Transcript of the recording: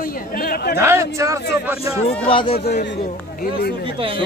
450। सूखवा दे तो इनको गीली।